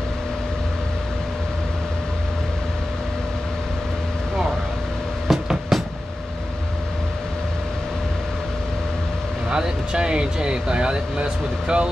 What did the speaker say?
Alright. And I didn't change anything. I didn't mess with the color.